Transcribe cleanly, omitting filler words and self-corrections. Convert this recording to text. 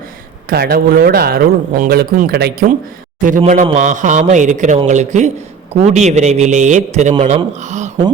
கடவுளோட அருள் உங்களுக்கும் கிடைக்கும். திருமணம் ஆகாமல் இருக்கிறவங்களுக்கு கூடிய விரைவிலேயே திருமணம் ஆகும்.